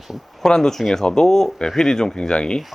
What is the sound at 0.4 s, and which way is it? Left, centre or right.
Speech, left.